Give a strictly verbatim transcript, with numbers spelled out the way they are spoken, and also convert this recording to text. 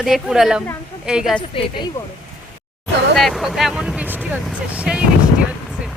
দিয়ে কুড়ালাম এই গাছ থেকে। দেখো কেমন বৃষ্টি হচ্ছে, সেই বৃষ্টি হচ্ছে।